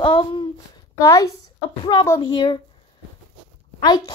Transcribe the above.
Guys, a problem here. I